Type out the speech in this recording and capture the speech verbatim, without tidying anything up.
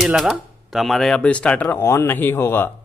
ये लगा तो हमारे अब स्टार्टर ऑन नहीं होगा।